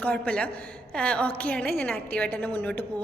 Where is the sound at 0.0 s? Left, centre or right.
Left.